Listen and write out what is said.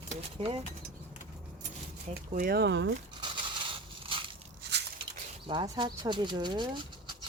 이렇게 됐고요. 마사 처리를.